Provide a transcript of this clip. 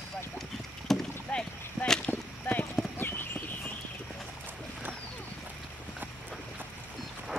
Right back. Leg, leg, leg.